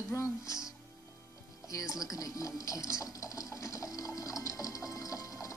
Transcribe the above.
Bronx. Here's looking at you, Kit.